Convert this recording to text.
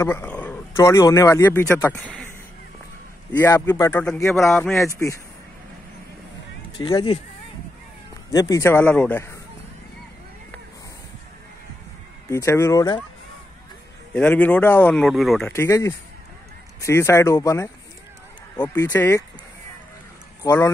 चौड़ी होने वाली है पीछे तक। ये आपकी पेट्रोल टंकी है बराबर में HP, ठीक है जी। ये पीछे वाला रोड है, पीछे भी रोड है, इधर भी रोड है और ऑन रोड भी रोड है, ठीक है जी। Three side open है और पीछे एक कॉलोनी।